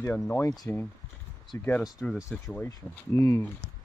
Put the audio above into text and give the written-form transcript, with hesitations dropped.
The anointing to get us through the situation.